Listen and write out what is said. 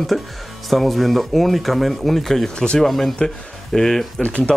Estamos viendo única y exclusivamente el quinto.